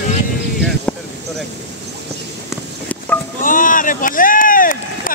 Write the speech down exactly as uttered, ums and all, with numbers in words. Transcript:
আরে বলে।